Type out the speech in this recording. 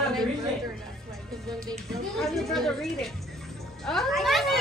Have your brother read it. Oh.